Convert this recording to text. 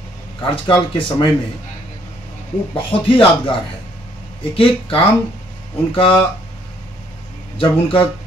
कार्यकाल के समय में वो बहुत ही यादगार है। एक एक काम उनका, जब उनका।